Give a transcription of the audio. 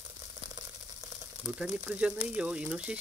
豚肉じゃないよ、イノシシ。